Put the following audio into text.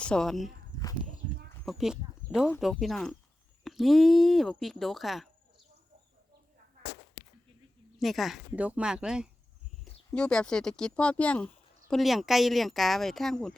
สอน บักพริกดกดกพี่น้อง นี่บักพริกดกค่ะ นี่ค่ะ ดกมากเลย อยู่แบบเศรษฐกิจพอเพียงเพิ่นเลี้ยงไก่เลี้ยงกาไว้ทางพุ่น